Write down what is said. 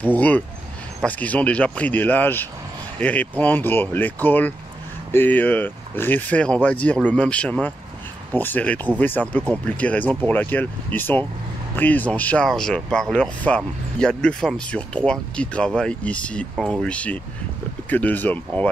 Pour eux, parce qu'ils ont déjà pris de l'âge et reprendre l'école et refaire, on va dire, le même chemin pour se retrouver, c'est un peu compliqué, raison pour laquelle ils sont pris en charge par leurs femmes. Il y a 2 femmes sur 3 qui travaillent ici en Russie, que 2 hommes, on va